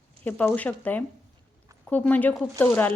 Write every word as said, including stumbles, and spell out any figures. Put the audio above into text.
हे पाहू शकताय, खूप म्हणजे खूप तवर आलं.